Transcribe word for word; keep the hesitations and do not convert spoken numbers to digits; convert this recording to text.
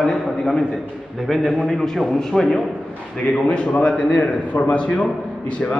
Prácticamente les venden una ilusión, un sueño, de que con eso van a tener formación y se van.